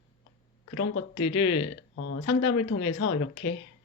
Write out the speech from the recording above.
그런 것들을 상담을 통해서 이렇게.